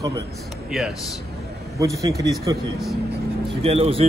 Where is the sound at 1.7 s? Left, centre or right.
Centre.